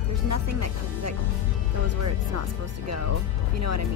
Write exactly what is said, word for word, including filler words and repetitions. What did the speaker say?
There's nothing that, that goes where it's not supposed to go, if you know what I mean.